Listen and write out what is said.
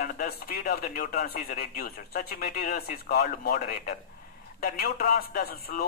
And the speed of the neutrons is reduced. Such materials is called moderator. The neutrons thus